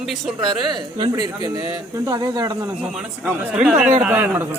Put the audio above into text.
தம்பி சொல்றாரு எப்படி இருக்குன்னு. ரெண்டும் அதே இடம் தானே சார்? ரெண்டும் அதே இடத்துல மேடம்.